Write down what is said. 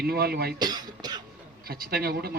Involve అయితే ఖచ్చితంగా కూడా.